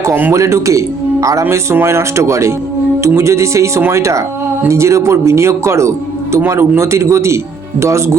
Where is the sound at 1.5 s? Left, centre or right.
Right.